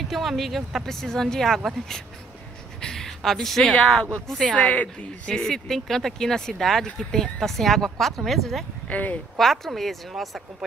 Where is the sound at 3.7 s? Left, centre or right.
Centre.